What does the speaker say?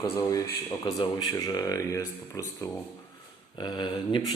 Okazało się, że jest po prostu.